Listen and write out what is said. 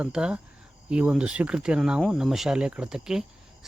ಅಂತ ಈ ಒಂದು ಸ್ವೀಕೃತಿಯನ್ನು ನಾವು ನಮ್ಮ ಶಾಲೆಯ ಕಡತಕ್ಕೆ.